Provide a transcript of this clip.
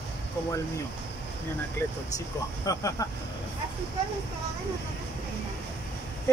Como el mío, mi Anacleto chico. Azúcar nos estaba dejando la estrella.